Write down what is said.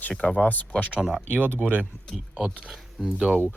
Ciekawa, spłaszczona i od góry, i od dołu.